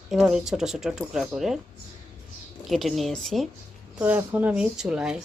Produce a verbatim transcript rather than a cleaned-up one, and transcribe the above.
এভাবে ছোট ছোট টুকরা করে কেটে নিয়েছি। তো এখন আমি চুলায়।